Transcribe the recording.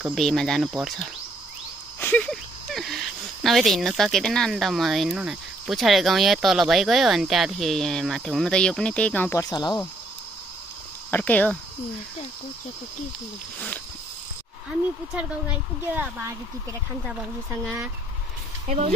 को बेमा जानुपर्छ, नभए त हिँड्न सकिँदैन। अन्त म हिँड्नु न पुछारे गाउँ यहाँ तल भइगयो, अनि त्यहाँदेखि माथि हुनु त यो पनि त्यही गाउँ पर्छ होला हो, अर्कै हो। हामी पुछार गाउँ आइपुग्यो। अब आज टिपेर खान्छ बाबुसँग।